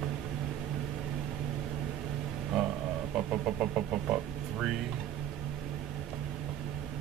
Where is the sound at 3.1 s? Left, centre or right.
Centre.